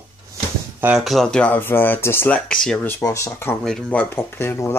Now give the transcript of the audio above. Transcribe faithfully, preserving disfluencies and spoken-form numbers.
Because uh, I do have uh, dyslexia as well, so I can't read and write properly and all that.